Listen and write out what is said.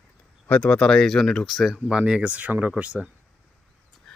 হয়তোবা তারা এই জন্য ঢুকছে বা নিয়ে গেছে, সংগ্রহ করছে।